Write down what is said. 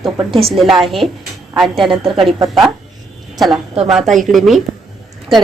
तो पण ठेचलेला आहे आणि त्यानंतर कढीपत्ता. चला तर मग आता इकडे मी.